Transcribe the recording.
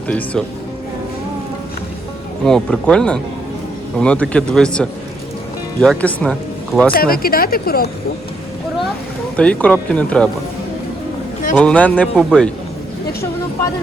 Та і все. О, прикольно. Воно таке, дивися, якісне, класне. Це викидати коробку? Коробку? Та їй коробки не треба. Головне, не побий. Якщо воно впаде.